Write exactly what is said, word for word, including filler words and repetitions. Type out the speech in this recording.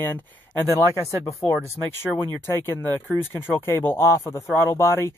And then, like I said before, just make sure when you're taking the cruise control cable off of the throttle body,